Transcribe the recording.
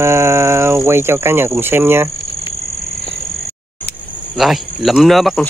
quay cho cả nhà cùng xem nha. Rồi, lụm nó bắt con.